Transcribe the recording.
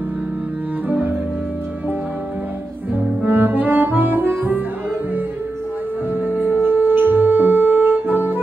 (no speech)